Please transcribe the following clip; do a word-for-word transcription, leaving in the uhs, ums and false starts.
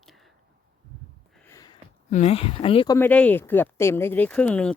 เห็นไหมอันนี้ก็ไม่ได้เกือบเต็มได้ได้ครึ่งหนึ่ง